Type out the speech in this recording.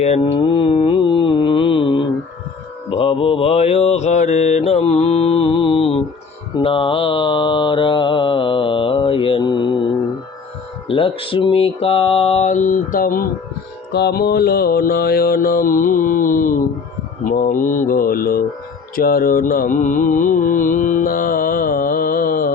ভবভয়হরণম Narayan. লক্ষ্মীকান্তম কমলনয়নম Mangal চরণম।